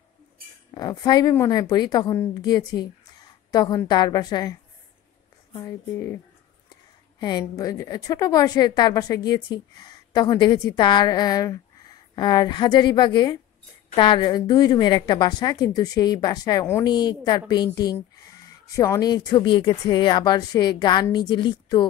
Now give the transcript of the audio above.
ফাইভে মনে হয় পড়ি, তখন গিয়েছি, তখন তার বাসায় ফাইভে, হ্যাঁ, ছোট বয়সে তার বাসায় গিয়েছি। তখন দেখেছি তার আর হাজারিবাগে তার 2 রুমের একটা বাসা, কিন্তু সেই বাসায় অনেক তার পেইন্টিং, সে অনেক ছবি এঁকেছে, আবার সে গান নিজে লিখতো।